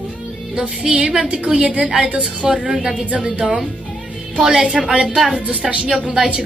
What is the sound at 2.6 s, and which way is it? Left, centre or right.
Speech, centre.